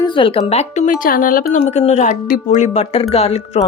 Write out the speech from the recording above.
Welcome back to my channel. അപ്പം നമുക്കിന്നൊരു അടിപൊളി butter garlic prawn